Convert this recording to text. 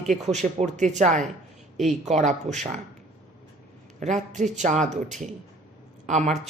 খসে পড়তে চায় এই কড়া পোশাক। রাত্রে চাঁদ ওঠে। আমার।